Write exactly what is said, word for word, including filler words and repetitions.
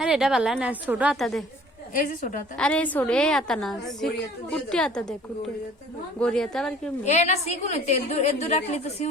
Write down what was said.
আরে এটা ভালো না, ছোট আতা দে। এই যে ছোট হাতা। আরে ছোট এই আতা না, কুটি আতা দে, কুটি গড়িয়াতে আবার কি? এ না সিকুন, এ দূর রাখলে তো।